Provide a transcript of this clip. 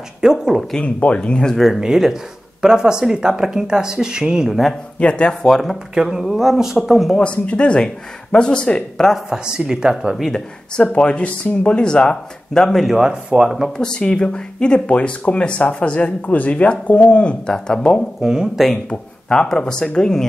Eu coloquei em bolinhas vermelhas para facilitar para quem está assistindo, né? E até a forma, porque eu lá não sou tão bom assim de desenho. Mas você, para facilitar a tua vida, você pode simbolizar da melhor forma possível e depois começar a fazer inclusive a conta, tá bom? Com um tempo, tá? Para você ganhar.